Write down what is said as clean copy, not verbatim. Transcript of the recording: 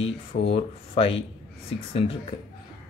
4, 5, 6ன்னு இருக்குது.